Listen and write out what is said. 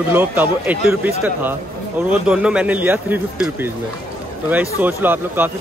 Globe था वो 80 rupees का था और वो दोनों मैंने लिया 350 रुपीज़ में। तो गाइस सोच लो आप लोग काफ़ी।